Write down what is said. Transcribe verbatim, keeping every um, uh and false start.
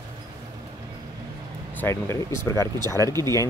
Side में करके इस प्रकार की झालर की डिजाइन।